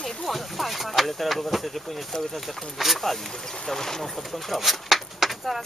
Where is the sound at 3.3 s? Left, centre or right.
Centre.